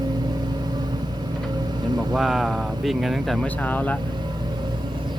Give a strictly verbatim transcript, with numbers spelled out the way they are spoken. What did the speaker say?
เห็นบอกว่าวิ่งกันตั้งแต่เมื่อเช้าละ